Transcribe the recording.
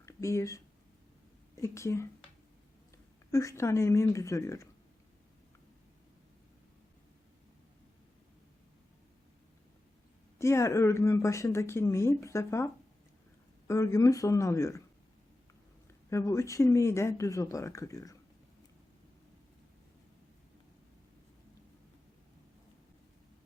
1, 2, 3 tane ilmeğimi düz örüyorum. Diğer örgümün başındaki ilmeği bu sefer örgümün sonuna alıyorum. Ve bu 3 ilmeği de düz olarak örüyorum.